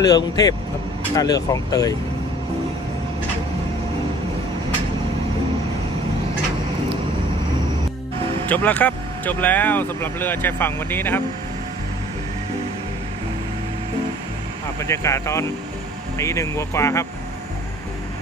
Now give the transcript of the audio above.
เรือกรุงเทพครับท่าเรือคลองเตย จบแล้วครับจบแล้วสำหรับเรือชายฝั่งวันนี้นะครับ บรรยากาศตอน ตีหนึ่งกว่าๆครับ